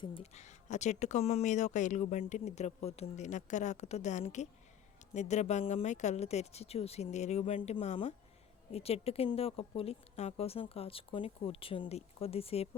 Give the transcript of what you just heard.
ఆ చెట్టు కొమ్మ మీద ఒక ఎలుగుబంటి నిద్రపోతుంది. నక్క రాకతో దానికి నిద్ర భంగమై కళ్ళు తెరిచి చూసింది. ఎలుగుబంటి మామా! ఈ చెట్టు కింద ఒక పులి నాకోసం కాచుకొని కూర్చుంది. కొద్దిసేపు.